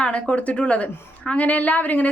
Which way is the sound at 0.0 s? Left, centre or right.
Left.